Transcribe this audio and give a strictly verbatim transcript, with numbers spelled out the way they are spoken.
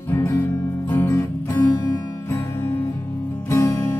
(no speech)